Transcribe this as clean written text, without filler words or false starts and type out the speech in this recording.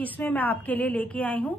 इसमें मैं आपके लिए लेके आई हूँ।